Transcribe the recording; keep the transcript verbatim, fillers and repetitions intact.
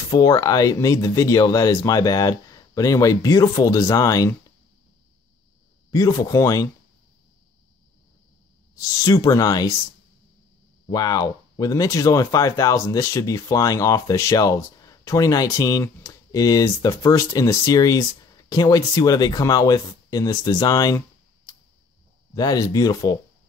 Before I made the video, that is my bad. But anyway, beautiful design. Beautiful coin. Super nice. Wow. With the mintage only five thousand, this should be flying off the shelves. twenty nineteen, it is the first in the series. Can't wait to see what they come out with in this design. That is beautiful.